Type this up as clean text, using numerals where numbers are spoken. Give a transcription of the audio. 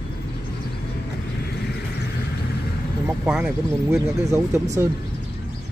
Cái móc khóa này vẫn còn nguyên các cái dấu chấm sơn.